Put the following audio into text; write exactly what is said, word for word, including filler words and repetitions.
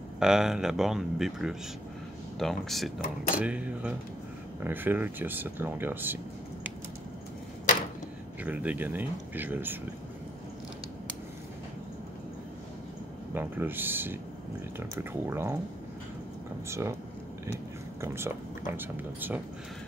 à la borne B plus. Donc, c'est donc dire un fil qui a cette longueur-ci. Je vais le dégainer, puis je vais le souder. Donc là, ici, il est un peu trop long, comme ça, et comme ça. Donc, ça me donne ça.